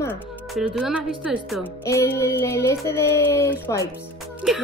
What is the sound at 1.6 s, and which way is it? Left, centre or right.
Music, centre.